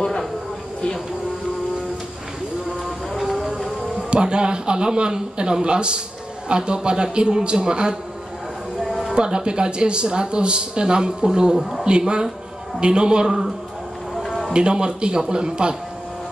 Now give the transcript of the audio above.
Orang yang pada halaman 16 atau pada Kidung Jemaat pada PKJ 165 di nomor 34.